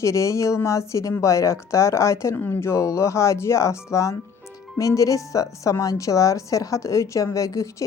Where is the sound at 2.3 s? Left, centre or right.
Left.